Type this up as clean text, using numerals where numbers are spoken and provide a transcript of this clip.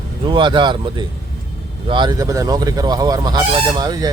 જુવાધાર બધી. જો આ રીતે બધા નોકરી કરવા સવારમાં 7 વાગ્યામાં આવી જાય.